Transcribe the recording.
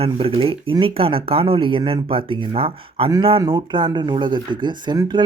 நண்பர்களே, இன்னைக்கான காணொளி என்னன்னு பார்த்தீங்கன்னா, அண்ணா நூற்றாண்டு நூலகத்துக்கு சென்ட்ரல்